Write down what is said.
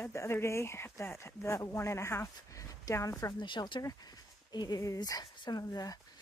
The other day that the 1.5 down from the shelter is some of the